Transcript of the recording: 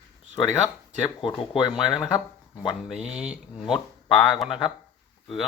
สวัสดีครับ เชฟโคทูควยมาแล้วนะครับ วันนี้งดปลาก่อนนะครับเอือ